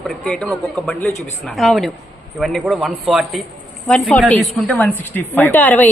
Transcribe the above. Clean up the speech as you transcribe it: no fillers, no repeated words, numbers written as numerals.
ప్రతి ఐటమ్ ఒక్కొక్క బండిలే చూపిస్తున్నాను. ఇవన్నీ కూడా 140. 140. తీసుకుంటే 165. 165.